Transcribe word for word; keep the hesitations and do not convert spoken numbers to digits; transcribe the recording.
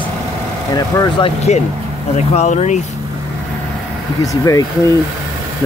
And it purrs like a kitten. As I crawl underneath, you can see very clean.